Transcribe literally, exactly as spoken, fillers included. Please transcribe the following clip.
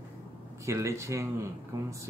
Que le echen, ¿cómo se